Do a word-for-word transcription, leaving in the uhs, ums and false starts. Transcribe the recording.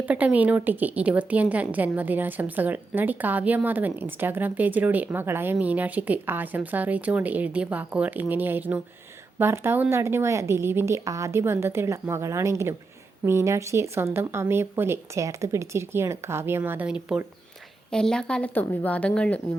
പ്രിയപ്പെട്ട മീനൂട്ടിക്ക് ഇരുപത്തിയഞ്ചാം ജന്മദിനാശംസകൾ. നടി കാവ്യ മാധവൻ ഇൻസ്റ്റാഗ്രാം പേജിലൂടെ മകളായ മീനാക്ഷിക്ക് ആശംസ അറിയിച്ചുകൊണ്ട് എഴുതിയ വാക്കുകൾ ഇങ്ങനെയായിരുന്നു. ഭർത്താവും നടനുമായ ദിലീപിന്റെ ആദ്യ ബന്ധത്തിലുള്ള മകളാണെങ്കിലും മീനാക്ഷിയെ സ്വന്തം അമ്മയെപ്പോലെ ചേർത്ത് പിടിച്ചിരിക്കുകയാണ് കാവ്യ മാധവനിപ്പോൾ. എല്ലാ കാലത്തും വിവാദങ്ങളിലും.